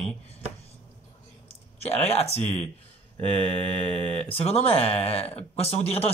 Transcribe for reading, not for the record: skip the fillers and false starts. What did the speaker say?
Cioè, ragazzi, secondo me questo direttore.